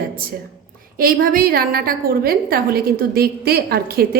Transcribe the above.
যাচ্ছে। এইভাবেই রান্নাটা করবেন, তাহলে কিন্তু দেখতে আর খেতে।